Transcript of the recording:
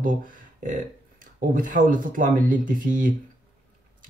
وبتحاول تطلع من اللي انت فيه.